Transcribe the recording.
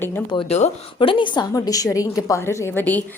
அப்படின்னும் போது உடனே சாமுண்டீஸ்வரி, இங்க பாரு ரேவதி,